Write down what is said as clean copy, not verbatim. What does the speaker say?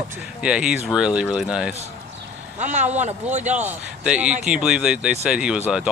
Yeah, he's really, really nice. My mom want a boy dog. Can you believe they said he was a